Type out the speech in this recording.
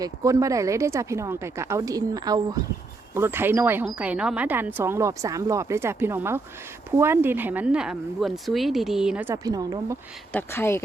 ก้นบ่ได้เลยเด้อจ้ะพี่น้องไก่ก็เอาดินเอา รถไถน้อยของไก่เนาะมาดันสองรอบสามรอบเด้อจ้ะพี่น้องมาพรวนดินให้มันร่วนซุยดีๆเนาะจ้ะพี่น้องเนาะตะไคร้